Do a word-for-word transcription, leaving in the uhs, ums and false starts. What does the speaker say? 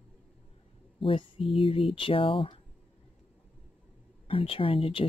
with the U V gel. I'm trying to just